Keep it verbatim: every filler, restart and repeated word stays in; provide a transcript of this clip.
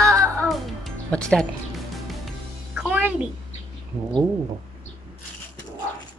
Oh, What's that? Corned beef. Oh.